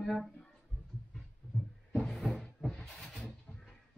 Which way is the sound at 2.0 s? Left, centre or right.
Centre.